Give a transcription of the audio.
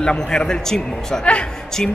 La mujer del chimbo, o sea, chimbo.